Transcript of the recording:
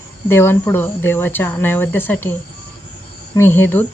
देवांपुढं देवाच्या नैवेद्यासाठी मी हे दूध.